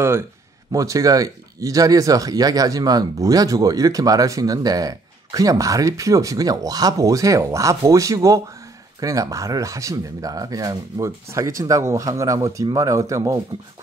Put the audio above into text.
뭐 제가 이 자리에서 이야기하지만 뭐야 저거 이렇게 말할 수 있는데 그냥 말할 필요 없이 그냥 와 보세요. 와 보시고 그냥 말을 하시면 됩니다. 그냥 뭐 사기친다고 하거나 뭐 뒷말에 어떤 뭐.